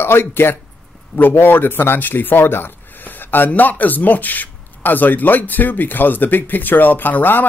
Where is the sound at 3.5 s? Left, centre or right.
Left.